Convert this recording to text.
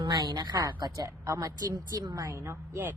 ใหม่นะคะ ก็จะเอามาจิ้มจิ้มใหม่เนาะ แยก